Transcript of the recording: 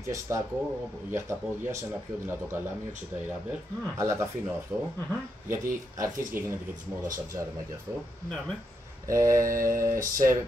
Και στάκο για χταπόδια σε ένα πιο δυνατό καλάμι, όχι σε tie rubber, αλλά τα αφήνω αυτό, γιατί αρχίζει και γίνεται και της μόδας σαν ψάρεμα και αυτό. Ναι, με. Σε